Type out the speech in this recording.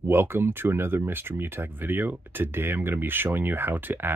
Welcome to another Mr. Mutek video. Today I'm going to be showing you how to add